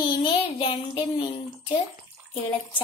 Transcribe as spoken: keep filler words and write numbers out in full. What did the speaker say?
ഇനി രണ്ട് മിനിറ്റ് തിളച്ച.